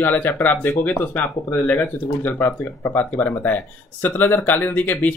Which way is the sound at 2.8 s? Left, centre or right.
Left.